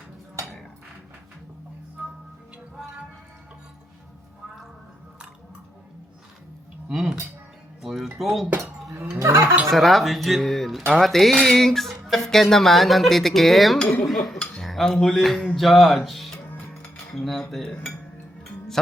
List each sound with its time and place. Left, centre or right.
6.9 s cutlery: centre
7.8 s speech: centre
8.6 s cowbell: right
9.1 s speech: right
9.7 s music: centre
14.1 s speech: centre
15.2 s music: centre
16.6 s music: centre
17.2 s music: centre
17.6 s speech: centre